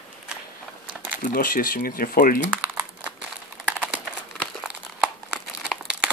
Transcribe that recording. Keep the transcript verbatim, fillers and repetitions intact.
Trudności jest ściągnięcie folii.